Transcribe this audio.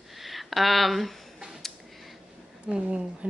Ooh, I